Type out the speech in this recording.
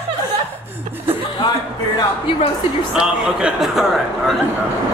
All right, figure it out. You roasted yourself. Okay. All right. All right.